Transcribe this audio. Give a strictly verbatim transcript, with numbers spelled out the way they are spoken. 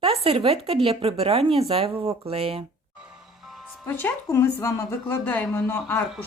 Та серветка для прибирання зайвого клея. Спочатку ми з вами викладаємо на аркуш.